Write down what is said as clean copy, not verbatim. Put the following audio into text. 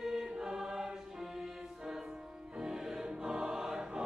Like Jesus in my